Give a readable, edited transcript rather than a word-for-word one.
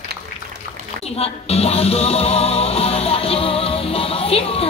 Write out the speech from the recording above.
は8番センター。